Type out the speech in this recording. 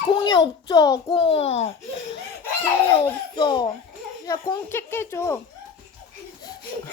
공이 없죠, 공. 공이 없어. 야, 공 킥해줘.